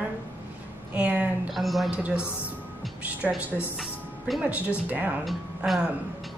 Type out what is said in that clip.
And I'm going to just stretch this pretty much just down.